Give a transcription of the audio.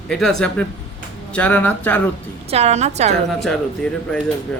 এটা আছে আপনার 4 আনা 4 রত্তি। 4 আনা 4 4 আনা 4 রত্তি। এটার প্রাইস আসবে।